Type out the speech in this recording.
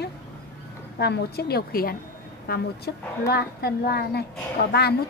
Và một chiếc điều khiển và một chiếc loa, thân loa này có 3 nút.